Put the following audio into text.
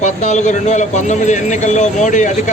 14, 2019 ఎన్నికల్లో మోడీ అధికార.